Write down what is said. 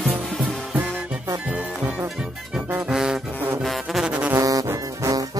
(no speech)